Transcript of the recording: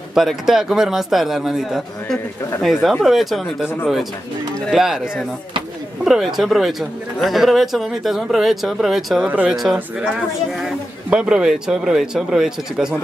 Para que te haga comer más tarde, hermanita. Ahí está, buen provecho, mamitas, buen provecho. Claro, sí, ¿no? Buen provecho, buen provecho. Buen provecho, mamitas, buen provecho, buen provecho, buen provecho. Buen provecho, buen provecho, buen provecho, chicas. Buen